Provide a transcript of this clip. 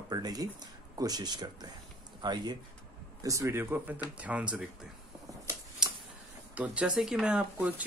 पढ़ने की कोशिश करते हैं। आइए इस वीडियो को अपने तरफ ध्यान से देखते हैं। तो जैसे कि मैं आपको एक